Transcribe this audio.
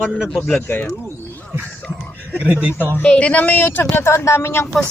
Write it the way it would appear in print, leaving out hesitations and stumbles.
Paano nagpa-vlog kaya? Grade 8 ako. Tingnan mo yung YouTube na to, ang dami niyang post.